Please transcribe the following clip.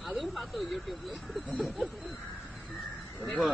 அதுவும் பார்த்தோம் யூடியூப்ல. ரொம்ப.